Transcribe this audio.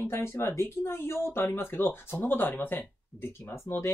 に対してはできないよとありますけど、そんなことはありません。できますので、